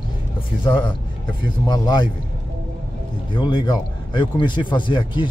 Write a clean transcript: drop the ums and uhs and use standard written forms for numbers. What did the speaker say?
Eu fiz uma live e deu legal. Aí eu comecei a fazer aqui.